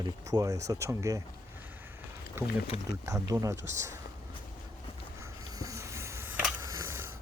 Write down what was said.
부화해서 1000개 동네 분들 다 논아줬어.